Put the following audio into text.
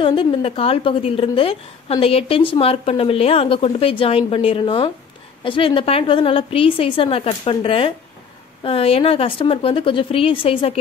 வந்து இந்த கால் பகுதியிலிருந்து அந்த 8 இன்ச் மார்க் பண்ணோம் இல்லையா, அங்கே கொண்டு போய் ஜாயின் பண்ணிடணும். ஆக்சுவலாக இந்த பேண்ட் வந்து நல்லா ஃப்ரீ சைஸாக நான் கட் பண்ணுறேன். ஏன்னா கஸ்டமருக்கு வந்து கொஞ்சம் ஃப்ரீ சைஸாக.